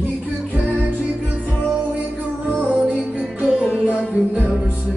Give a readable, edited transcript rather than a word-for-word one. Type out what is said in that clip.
He could catch, he could throw, he could run, he could go like you've never seen.